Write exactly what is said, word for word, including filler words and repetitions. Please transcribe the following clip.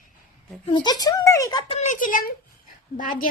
আমি তো সুন্দরী করতাম ছিলাম বাজে।